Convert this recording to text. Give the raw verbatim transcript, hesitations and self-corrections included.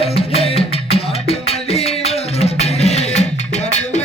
காட்டு மல்லி மலர் தொடுத்து. காட்டு.